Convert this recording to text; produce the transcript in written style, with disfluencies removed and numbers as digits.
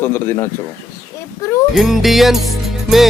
స్వతంత్ర దినోత్సవం. ఎప్పుడు? Indians.